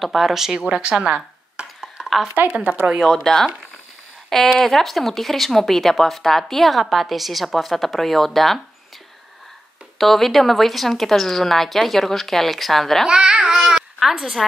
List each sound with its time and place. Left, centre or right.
0.0 s speech: centre
2.4 s speech: right
3.0 s speech: centre
4.3 s speech: centre
9.9 s speech: centre
13.0 s a child's voice: centre
13.6 s a sound: centre